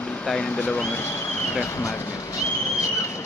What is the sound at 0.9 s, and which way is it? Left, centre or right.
Speech, left.